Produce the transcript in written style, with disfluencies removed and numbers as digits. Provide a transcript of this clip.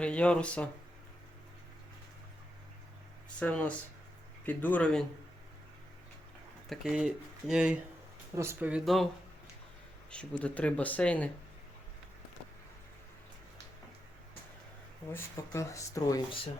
Три яруса. Все у нас під уровень. Так і я й розповідав, що буде три басейни. Ось поки строїмося.